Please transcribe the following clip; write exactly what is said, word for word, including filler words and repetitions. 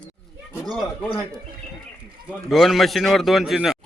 दोन मशीनवर दोन चिन्ह.